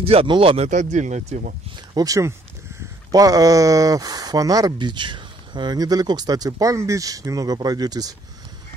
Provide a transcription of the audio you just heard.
Едят. Ну ладно, это отдельная тема. В общем, Фанар Бич. Недалеко, кстати, Пальм Бич. Немного пройдетесь.